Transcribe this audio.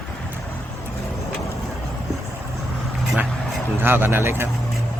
มากินข้าวกันนะเล็กครับ